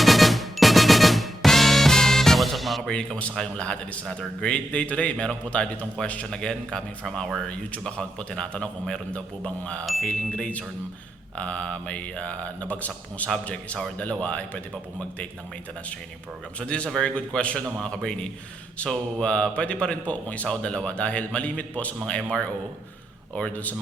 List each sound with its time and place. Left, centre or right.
0.0 s music: centre
2.9 s a man's voice: centre
9.8 s chime: centre
10.1 s a man's voice: centre
13.3 s a man's voice: centre
16.6 s a man's voice: left
23.5 s speech: left